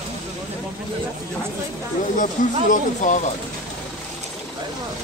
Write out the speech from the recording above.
Oder überprüfen Sie doch das Fahrrad.